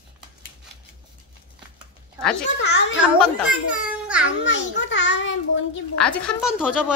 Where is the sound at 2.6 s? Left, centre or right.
Left.